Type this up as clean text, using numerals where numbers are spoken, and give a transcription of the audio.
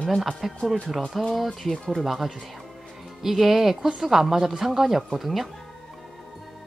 그러면 앞에 코를 들어서 뒤에 코를 막아주세요. 이게 코수가 안 맞아도 상관이 없거든요.